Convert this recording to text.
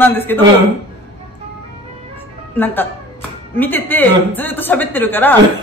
なんですけど、なんか見ててずっと喋ってるから。